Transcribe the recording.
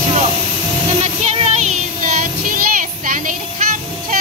The material is too less and it can't.